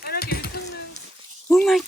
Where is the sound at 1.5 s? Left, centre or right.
Centre.